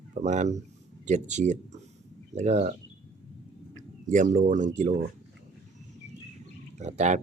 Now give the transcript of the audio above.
ประมาณ 7 ขีด แล้วก็ เยี่ยมโล 1 กิโล หน้าตา